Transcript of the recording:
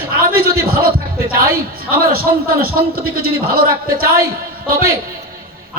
আমি যদি ভালো থাকতে চাই, আমার সন্তান সন্ততিকে যদি ভালো রাখতে চাই, তবে।